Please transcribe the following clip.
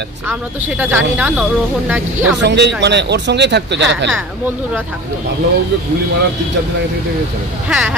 আমরা তো সেটা জানি না, রোহন না কি, আমরা ওর সঙ্গেই মানে কিছু জানি না। ওর সঙ্গেই থাকতো যারা ফেলে। হ্যাঁ, বন্ধুরা থাকতো। বাবলাবাবুকে গুলি মারার 3-4 দিন আগে থেকে দেখেছেন? হ্যাঁ।